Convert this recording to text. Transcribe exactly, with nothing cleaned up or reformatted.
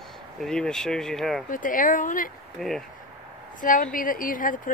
It even shows you how. With the arrow on it? Yeah. So that would be that you'd have to put